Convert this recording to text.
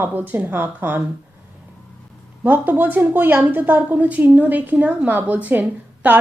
বলছেন, হাঁ খান। ভক্ত বলছেন, কই আমি তো তার কোনো চিহ্ন দেখি না। মা বলছেন, তার